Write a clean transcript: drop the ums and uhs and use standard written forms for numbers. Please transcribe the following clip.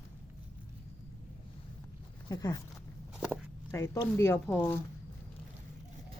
นี่ค่ะ ใส่ต้นเดียวพอ